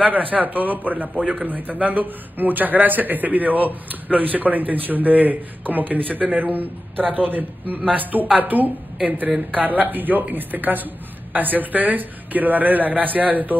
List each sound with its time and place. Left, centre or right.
0.0 s a man's voice: right